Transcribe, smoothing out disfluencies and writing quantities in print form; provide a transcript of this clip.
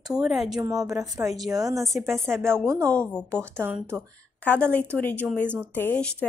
Leitura de uma obra freudiana se percebe algo novo, portanto, cada leitura de um mesmo texto é